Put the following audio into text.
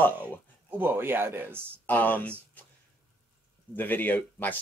Well, yeah, it is. The video, my